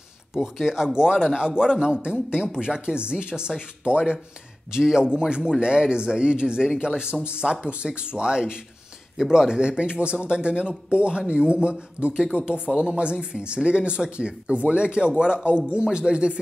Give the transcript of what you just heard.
Porque agora, né, agora não, tem um tempo já que existe essa história de algumas mulheres aí dizerem que elas são sapiosexuais. E, brother, de repente você não tá entendendo porra nenhuma do que eu tô falando, mas enfim, se liga nisso aqui. Eu vou ler aqui agora algumas das definições.